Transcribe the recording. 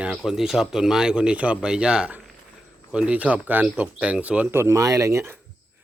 คนที่ชอบต้นไม้ คนที่ชอบใบหญ้า คนที่ชอบการตกแต่งสวนต้นไม้อะไรเงี้ย